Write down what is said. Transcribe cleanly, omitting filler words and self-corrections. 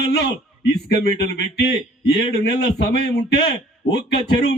ఇసుక మీటర్లు పెట్టి 7 నెలల సమయం ఉంటే ఒక్క చెరువు.